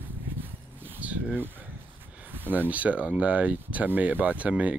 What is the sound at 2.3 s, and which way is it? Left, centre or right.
Speech, right.